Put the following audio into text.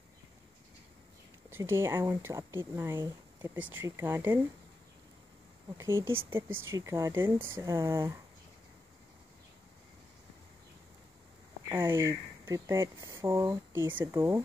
Today I want to update my tapestry garden. Okay, this tapestry gardens I prepared 4 days ago.